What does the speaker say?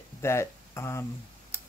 That